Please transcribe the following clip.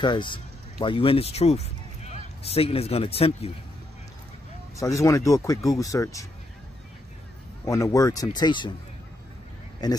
Because while you're in this truth, Satan is going to tempt you. So I just want to do a quick Google search on the word temptation. And it